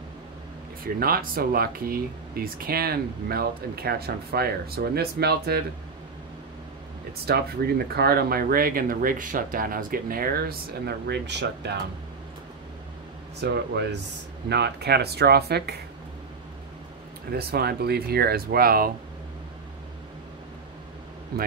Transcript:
If you're not so lucky, these can melt and catch on fire. So when this melted, it stopped reading the card on my rig and the rig shut down. I was getting errors and the rig shut down. So it was not catastrophic. This one, I believe here as well, my